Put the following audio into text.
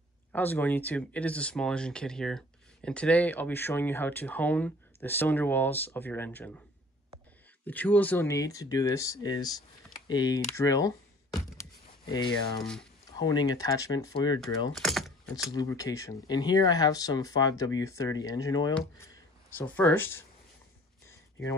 How's it going, YouTube? It is the Small Engine Kid here, and today I'll be showing you how to hone the cylinder walls of your engine. The tools you'll need to do this is a drill, a honing attachment for your drill, and some lubrication. In here I have some 5W30 engine oil. So first, you're going to